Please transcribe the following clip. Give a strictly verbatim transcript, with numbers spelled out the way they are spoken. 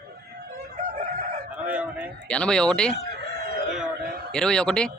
ఎనభై ఒకటి. ఎనభై ఒకటి. ఇరవై ఒకటి. ఇరవై ఒకటి.